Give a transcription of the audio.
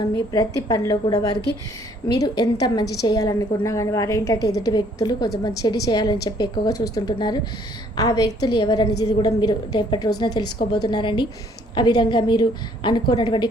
మీ ప్రతి పనిలో కూడా వారికి మీరు ఎంత మంచి చేయాలనుకున్నా కానీ వారు ఏంటంటే ఎదుటి వ్యక్తులు కొంచెం చెడు చేయాలని చెప్పి ఎక్కువగా చూస్తుంటున్నారు. ఆ వ్యక్తులు ఎవరనేది కూడా మీరు రేపటి రోజున తెలుసుకోబోతున్నారండి. ఆ విధంగా మీరు అనుకున్నటువంటి.